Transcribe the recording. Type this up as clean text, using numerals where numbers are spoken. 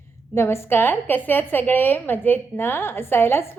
नमस्कार, कसे आहात सगळे? मजेत ना? असायलाच.